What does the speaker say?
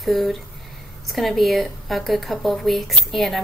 Food. It's going to be a good couple of weeks, and I'm